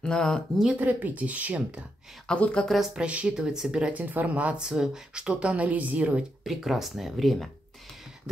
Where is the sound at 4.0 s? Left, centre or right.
Right.